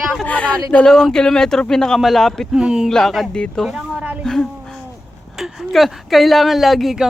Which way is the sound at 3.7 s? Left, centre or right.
Centre.